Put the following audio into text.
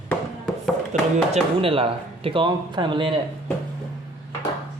ဒီလိုမျိုးကြက်ဘူးနဲ့လာတာဒီကောင်ဖန်ပုလင်းနဲ့။